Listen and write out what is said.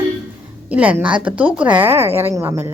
இல்லை, நான் இப்போ தூக்குறேன், இறங்கி வா மெல்ல.